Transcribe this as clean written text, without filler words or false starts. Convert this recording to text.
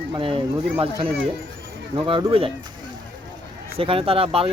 মানে নদীর মাঝখানে গিয়ে নৌকা ডুবে যায়। সেখানে তারা 12।